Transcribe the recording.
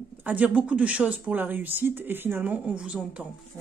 à dire beaucoup de choses pour la réussite et finalement, on vous entend.